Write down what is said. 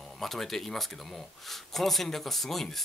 まとめて言いますけども、この戦略はすごいんです。